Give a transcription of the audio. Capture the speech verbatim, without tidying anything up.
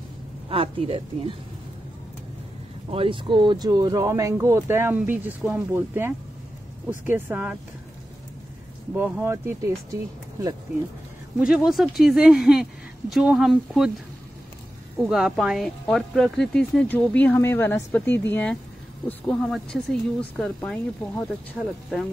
आती रहती हैं। और इसको जो रॉ मैंगो होता है, अम्बी जिसको हम बोलते हैं, उसके साथ बहुत ही टेस्टी लगती हैं। मुझे वो सब चीज़ें हैं जो हम खुद उगा पाएँ और प्रकृति ने जो भी हमें वनस्पति दी हैं उसको हम अच्छे से यूज़ कर पाएँ, ये बहुत अच्छा लगता है।